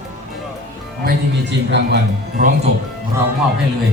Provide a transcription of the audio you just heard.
ไม่ได้มีจริงรางวัลร้องจบเรามอบให้เลย